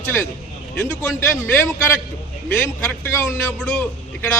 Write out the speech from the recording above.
లేదు. ఎందుకంటే మేము కరెక్ట్గా ఉన్నప్పుడు ఇక్కడ.